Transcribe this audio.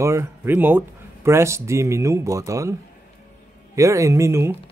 Your remote, press the menu button. Here in menu,